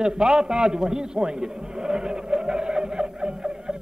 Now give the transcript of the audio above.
साथ आज वहीं सोएंगे।